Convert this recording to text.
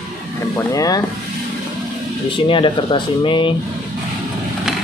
Handphonenya. Di sini ada kertas IMEI.